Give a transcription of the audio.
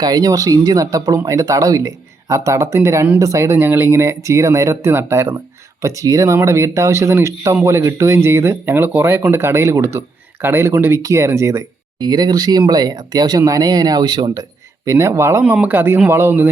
കഴിഞ്ഞ വർഷം ഇഞ്ചി നട്ടപ്പോഴും അതിന്റെ തടവില്ലേ, ആ തടത്തിന്റെ രണ്ട് സൈഡും ഞങ്ങളിങ്ങനെ ചീര നിരത്തി നട്ടായിരുന്നു. അപ്പോൾ ചീര നമ്മുടെ വീട്ടാവശ്യത്തിന് ഇഷ്ടം പോലെ കിട്ടുകയും ചെയ്ത് ഞങ്ങൾ കുറേ കൊണ്ട് കടയിൽ കൊടുത്തു. കടയിൽ കൊണ്ട് വിൽക്കുകയായിരുന്നു ചെയ്തത്. ചീര കൃഷി ചെയ്യുമ്പോഴേ അത്യാവശ്യം നനയാൻ ആവശ്യമുണ്ട്. പിന്നെ വളം നമുക്ക് അധികം വളമൊന്നും.